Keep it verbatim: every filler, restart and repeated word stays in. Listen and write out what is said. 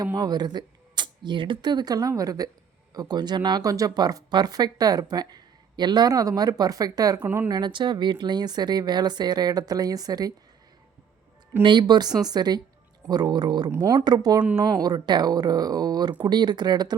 வருது, எடுத்ததுக்கெல்லாம் வருது. கொஞ்சம் நான் கொஞ்சம் பர்ஃ பர்ஃபெக்டாக இருப்பேன். எல்லோரும் அது மாதிரி பர்ஃபெக்டாக இருக்கணும்னு நினச்சா வீட்லேயும் சரி, வேலை செய்கிற இடத்துலையும் சரி, நெய்பர்ஸும் சரி, ஒரு ஒரு ஒரு மோட்ரு போடணும், ஒரு ட ஒரு ஒரு குடியிருக்கிற இடத்துல.